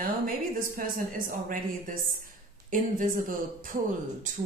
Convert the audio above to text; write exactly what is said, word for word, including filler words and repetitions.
Maybe this person is already this invisible pull to